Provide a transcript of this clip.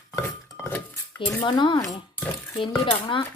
เห็นบ่น้อนี่ เห็นอยู่ดอกเนาะ